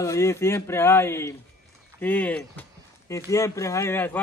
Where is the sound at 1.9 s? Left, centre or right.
Centre.